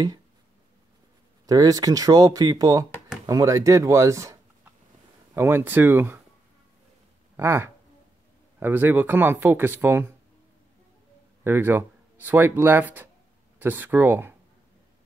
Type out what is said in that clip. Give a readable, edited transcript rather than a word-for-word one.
There is control, people. And what I did was I went to, I was able, come on, focus phone. There we go. Swipe left to scroll.